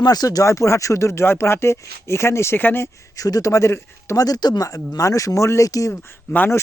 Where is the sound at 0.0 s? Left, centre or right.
Left.